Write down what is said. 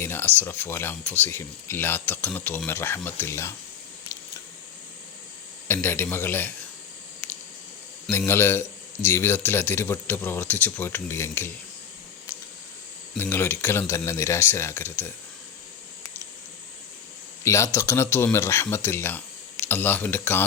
അസ്റഫു അലാ അൻഫുസിഹിം ലാ തഖ്നതു മിർ റഹ്മത്തില്ല. എന്റെ അടിമകളെ, നിങ്ങൾ ജീവിതത്തിൽ അതിരുവിട്ട് പ്രവർത്തിച്ചു പോയിട്ടുണ്ട് എങ്കിൽ നിങ്ങളൊരിക്കലും തന്നെ നിരാശരാകരുത്. ലാ തഖ്നതു മിർ റഹ്മത്തില്ല, അള്ളാഹുവിന്റെ.